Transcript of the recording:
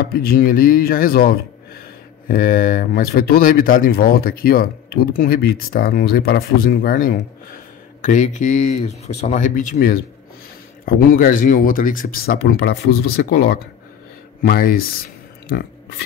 Rapidinho ali e já resolve. Mas foi todo rebitado em volta aqui, ó. Tudo com rebites, tá? Não usei parafuso em lugar nenhum. Creio que foi só no rebite mesmo. Algum lugarzinho ou outro ali que você precisar por um parafuso, você coloca. Mas